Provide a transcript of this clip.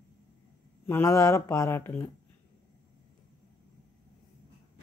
மனதார பாராட்டுங்க.